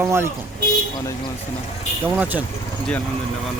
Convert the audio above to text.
আসসালামু আলাইকুম। ওয়ালাইকুম আসসালাম। কেমন আছেন? জি আলহামদুলিল্লাহ ভালো।